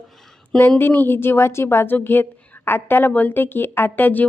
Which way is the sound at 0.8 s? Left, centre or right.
Left.